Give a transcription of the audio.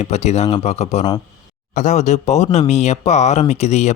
பற்றி தாங்க பார்க்க போகிறோம். அதாவது பௌர்ணமி எப்போ ஆரம்பிக்குது,